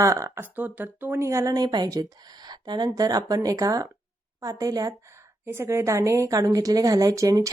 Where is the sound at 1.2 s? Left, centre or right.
Right.